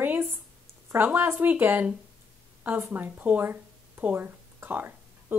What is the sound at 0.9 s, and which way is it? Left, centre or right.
Speech, right.